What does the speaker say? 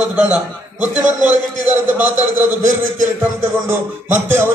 ಬೇಡ. ಮುಸ್ಲಿಮರನ್ನು ಹೊರಗಿಟ್ಟಿದ್ದಾರೆ ಅಂತ ಮಾತಾಡಿದ್ರೆ ಅದು ಬೇರೆ ರೀತಿಯಲ್ಲಿ ಕ್ರಮ ತಗೊಂಡು ಮತ್ತೆ.